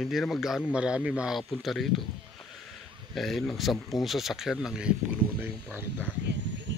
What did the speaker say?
Hindi naman gaano marami makakapunta rito. Eh, yun lang, 10 sasakyan lang eh, puno na yung paradahan.